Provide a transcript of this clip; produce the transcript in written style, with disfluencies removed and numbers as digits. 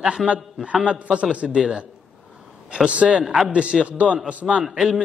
Axmed Maxamed, fasalka sideedaad. Xuseen Cabdi Sheekh Doon Cusmaan Cilmi.